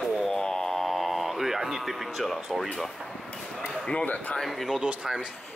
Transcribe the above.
Wow, wait, I need to take picture lah, sorry lah. You know that time, you know those times.